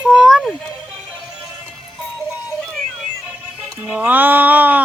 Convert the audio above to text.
คน ว้า